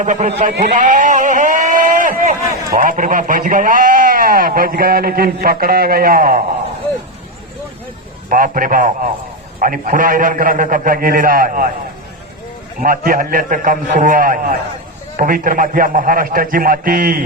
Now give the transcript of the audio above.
प्रयत्न आहे पुन्हा. ओहो! बाप रे बाप, बच गया, बच गया, लेकिन पकडा गया. बाप रे बाप. आणि पुरा इराणकरांकडे कब्जा गेलेला आहे. माती हल्ल्याचं काम सुरू आहे. पवित्र माती, या महाराष्ट्राची माती.